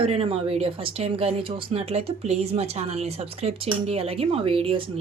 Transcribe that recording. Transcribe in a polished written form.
ఎవరైనా మా video first time కానీ చూస్తున్నట్లయితే ప్లీజ్ మా ఛానల్ని సబ్స్క్రైబ్ చేయండి. అలాగే మా వీడియోస్ని.